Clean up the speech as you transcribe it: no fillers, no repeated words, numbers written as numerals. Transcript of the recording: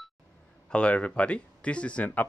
Hello everybody, this is an